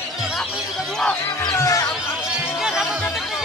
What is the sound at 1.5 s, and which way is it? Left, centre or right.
Music, left.